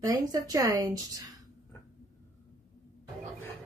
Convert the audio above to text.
Things have changed.